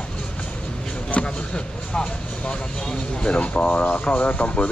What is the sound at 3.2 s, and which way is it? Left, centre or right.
Speech, left.